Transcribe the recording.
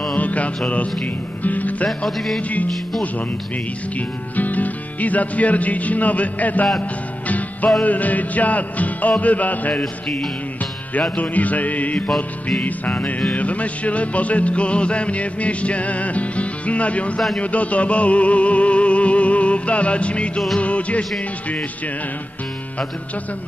Kaczorowski chce odwiedzić urząd miejski i zatwierdzić nowy etat, wolny dziad obywatelski. Ja tu niżej podpisany w myśl pożytku ze mnie w mieście, w nawiązaniu do tobołów dawać mi tu 10 200. A tymczasem